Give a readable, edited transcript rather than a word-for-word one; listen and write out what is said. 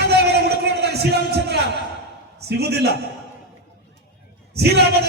ದೇವರ ಹುಡುಕೊಂಡಾಗ ಶ್ರೀರಾಮಚಂದ್ರ ಸಿಗುದಿಲ್ಲ. ಶ್ರೀರಾಮ.